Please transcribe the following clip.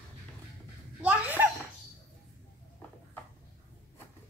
Yeah.